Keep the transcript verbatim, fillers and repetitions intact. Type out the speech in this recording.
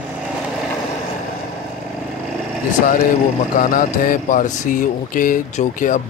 ये सारे वो मकानात हैं पारसियों के जो कि अब।